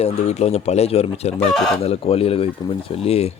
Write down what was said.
வந்து வீட்டில் கொஞ்சம் பழைய சோறு மிச்சம் இருந்தால் வச்சுட்டு இருந்தாலும் கோழிகளுக்கு வைப்போம்னு சொல்லி.